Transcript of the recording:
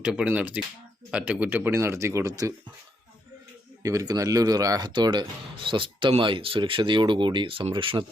അറ്റകുറ്റപ്പണി നടത്തി കൊടുത്ത് ഇവർക്ക് നല്ലൊരു റാഹത്തോടെ സ്വസ്ഥമായി സുരക്ഷതയോടുകൂടി സംരക്ഷണ.